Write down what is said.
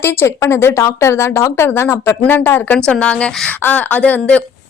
Check பண்ணது doctor தான். Doctor தான் நான் ப்ரெக்னெண்ட்டாக இருக்கேன்னு சொன்னாங்க. அது வந்து.